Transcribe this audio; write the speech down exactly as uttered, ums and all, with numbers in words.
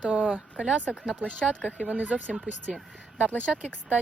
Колясок на площадках, і вони зовсім пусті. Да, площадки, кстати,